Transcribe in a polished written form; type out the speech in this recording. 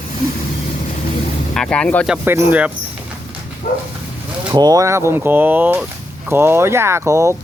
อาการก็จะเป็นแบบ ขอนะครับผมขอหญ้าขอ